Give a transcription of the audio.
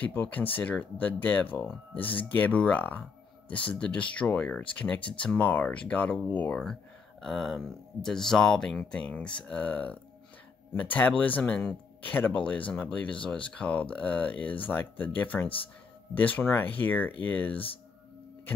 People consider the devil. This is Geburah. This is the destroyer. It's connected to Mars, god of war, dissolving things. Metabolism and catabolism, I believe is what it's called, is like the difference. This one right here is